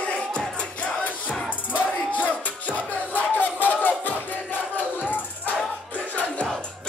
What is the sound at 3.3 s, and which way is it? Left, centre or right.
Crowd, left.